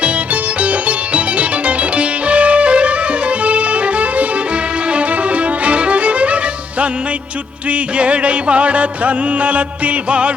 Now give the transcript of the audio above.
தன்னை சுற்றி ஏழை வாட தன்னலத்தில் வாழ்.